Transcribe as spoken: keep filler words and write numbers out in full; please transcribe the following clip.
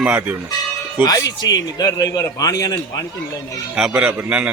મહાદેવના ખૂબ. આવી જ છીએ અમે દર રવિવારે ભાણિયાને ને ભાણકીને લઈને આવી. હા, બરાબર. ના ના.